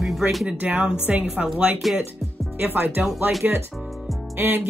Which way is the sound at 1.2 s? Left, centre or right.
Centre.